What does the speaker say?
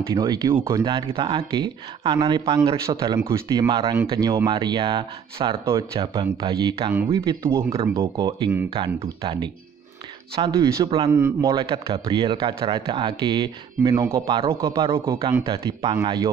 Dina iki uga nyaritakake anane pangreksa dalem Gusti marang Kenya Maria sarta jabang bayi kang wiwit tuwuh ngrembaka ing kandhutane. Santo Yusuf lan Malaikat Gabriel kacaritakake minangka paraga-paraga kang dadi pangayoman.